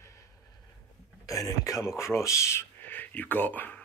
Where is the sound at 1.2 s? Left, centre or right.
Left.